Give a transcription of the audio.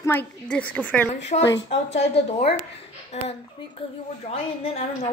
My disc fairly. Shots outside the door, and because we were drawing, and then I don't know.